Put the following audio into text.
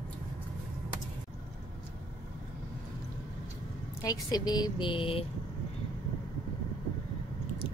Sexy baby.